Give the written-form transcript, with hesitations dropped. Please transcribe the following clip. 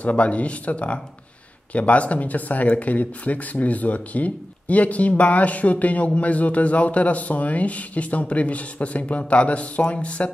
Trabalhista, tá? Que é basicamente essa regra que ele flexibilizou aqui. E aqui embaixo eu tenho algumas outras alterações que estão previstas para ser implantadas só em setembro.